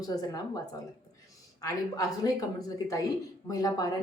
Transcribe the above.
सहस्रनाम वाचावं लागतं. आणि अजूनही कमेंट्स की ताई, महिला पारायण.